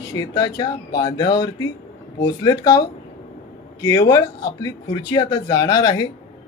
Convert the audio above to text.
शेताच्या बांधावरती पोचलेत का हो? केवळ आपली खुर्ची आता जाणार आहे.